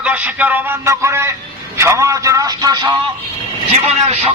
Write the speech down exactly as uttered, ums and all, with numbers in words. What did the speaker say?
অস্বীকার অমান্য করে সমাজ, রাষ্ট্র সহ জীবনের।